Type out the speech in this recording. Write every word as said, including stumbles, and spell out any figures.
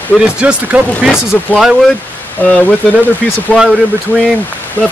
It is just a couple pieces of plywood uh, with another piece of plywood in between left.